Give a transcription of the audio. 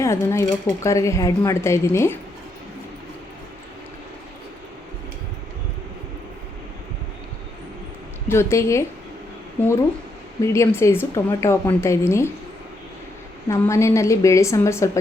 ಅದನ್ನು ಇವಾಗ ಕುಕ್ಕರ್ಗೆ ಆ್ಯಡ್ ಮಾಡ್ತಾಯಿದ್ದೀನಿ. ಜೊತೆಗೆ 3 medium size tomato ಹಾಕ್ಕೊತಾ ಇದ್ದೀನಿ. ನಮ್ಮ ಮನೆಯಲ್ಲಿ ಬೇಳೆ ಸಾಂಬಾರು ಸ್ವಲ್ಪ.